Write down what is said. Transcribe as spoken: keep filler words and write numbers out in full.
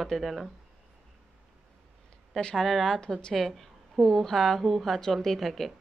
দেয় না। তা সারা রাত হচ্ছে হু হা হু হা চলতেই থাকে।